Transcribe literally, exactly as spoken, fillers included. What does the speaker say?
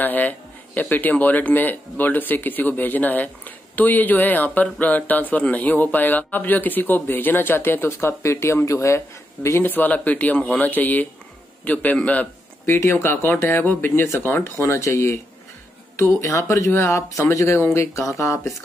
है या Paytm wallet में वॉलेट से किसी को भेजना है तो ये जो है यहाँ पर ट्रांसफर नहीं हो पाएगा। आप जो है किसी को भेजना चाहते हैं तो उसका पेटीएम जो है बिजनेस वाला पेटीएम होना चाहिए, जो पेटीएम का अकाउंट है वो बिजनेस अकाउंट होना चाहिए। तो यहाँ पर जो है आप समझ गए होंगे कहाँ कहाँ आप इसका।